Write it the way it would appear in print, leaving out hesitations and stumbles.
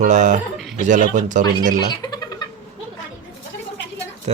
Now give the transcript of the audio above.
थोडा पूजाला पण चारून दिला.